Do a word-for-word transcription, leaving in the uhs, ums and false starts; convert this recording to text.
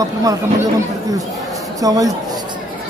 आपल्या मराठीमध्ये म्हणतात की चवाई.